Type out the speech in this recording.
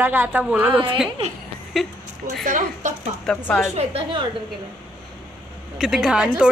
काय आता बोलत होते. मसाला उत्तप्पा. उत्तप्पा. श्वेताने ऑर्डर केलाय. किती घाण तोंड.